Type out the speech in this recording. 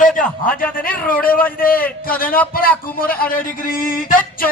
جہازاں تے نہیں روڑے وجدے۔ کدے نہ پڑھاکو مڑ اڑے ڈگری۔ تے۔